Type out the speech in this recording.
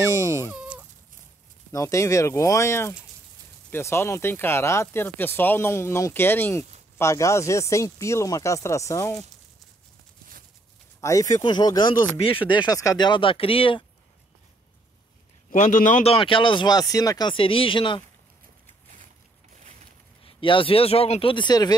Não tem vergonha, o pessoal não tem caráter, o pessoal não querem pagar às vezes 100 pila uma castração. Aí ficam jogando os bichos, deixam as cadelas da cria. Quando não, dão aquelas vacinas cancerígenas. E às vezes jogam tudo de cerveja.